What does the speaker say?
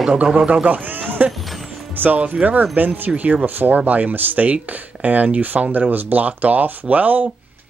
Go, go, go, go, go. So if you've ever been through here before by a mistake and you found that it was blocked off, well,